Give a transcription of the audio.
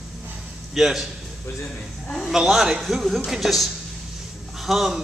Yes, you did. What does that mean? Melodic. Who can just hum?